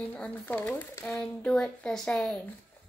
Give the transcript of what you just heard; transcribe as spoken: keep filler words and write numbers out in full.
Unfold and do it the same.